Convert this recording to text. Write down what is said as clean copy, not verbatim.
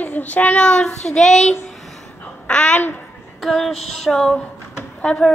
Channel. Today I'm gonna show Pepper.